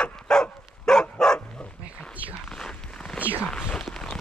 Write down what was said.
Майка, тихо. Тихо.